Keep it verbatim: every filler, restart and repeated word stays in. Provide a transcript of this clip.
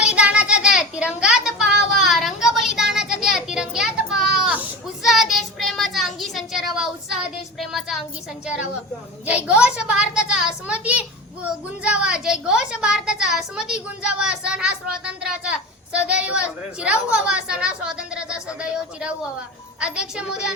बलिदानाचा त्या तिरंगात पहावा, रंग बलिदानाचा त्या तिरंग्यात पहावा. उत्साह देशप्रेमाचा अंगी संचारावा, उत्साह देशप्रेमाचा अंगी संचारावा. जय घोष भारताचा अस्मती गु- गुंजावा, जय घोष भारताचा अस्मती गुंजावा. सण हा स्वातंत्र्याचा सदैव चिराऊ व्हावा, सण हा स्वातंत्र्याचा सदैव चिराऊ व्हावा. अध्यक्ष महोदय.